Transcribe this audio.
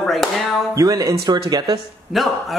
Right now. You went in store to get this? No, I